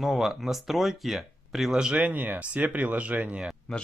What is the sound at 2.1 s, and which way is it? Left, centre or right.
Speech, right.